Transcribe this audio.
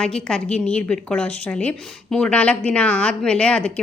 ಕರಗಿ ನೀರು ಬಿಟ್ಕೊಳ್ಳೋ ಅಷ್ಟರಲ್ಲಿ 3-4 ದಿನ ಆದಮೇಲೆ ಅದಕ್ಕೆ.